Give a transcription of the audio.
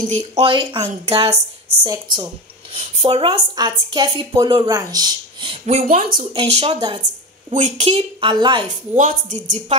In the oil and gas sector. For us at Keffi Polo Ranch, we want to ensure that we keep alive what the